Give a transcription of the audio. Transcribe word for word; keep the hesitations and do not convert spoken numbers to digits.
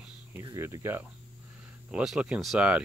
You're good to go. But let's look inside.